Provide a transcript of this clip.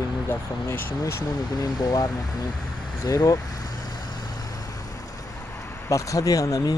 Имрӯз дар сомонаи иҷтимоии шумо мебинем, бовар накунем, зеро ба қадри анамин.